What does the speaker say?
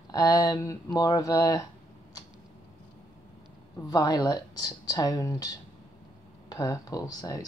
More of a violet toned purple, so it's